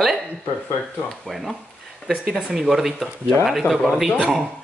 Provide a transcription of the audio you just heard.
¿Vale? Perfecto. Bueno, despídase mi gordito, ¿Ya? chaparrito gordito.